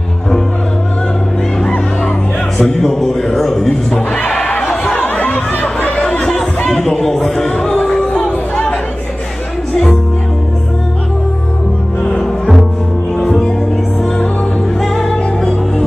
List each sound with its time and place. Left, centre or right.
2.5 s a man's voice: centre
4.5 s chatter: left
4.9 s chatter: left
6.0 s chatter: left
6.7 s a sound: centre
7.8 s music: centre
8.1 s a sound: left
12.0 s music: left
14.8 s music: centre